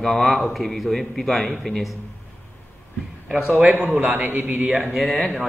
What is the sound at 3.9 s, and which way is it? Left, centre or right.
Speech, right.